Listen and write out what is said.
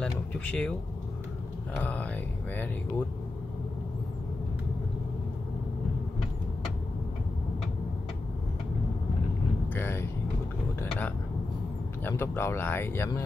Lên một chút xíu. Rồi, very good. Ok, good good rồi đó. Giảm tốc độ lại, giảm.